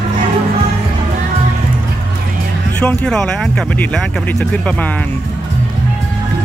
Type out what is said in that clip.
ช่วงที่รอไลอ้อนกับบัณฑิตและอันกับบัณฑิตจะขึ้นประมาณ